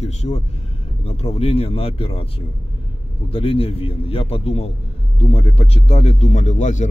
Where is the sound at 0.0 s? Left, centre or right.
Left.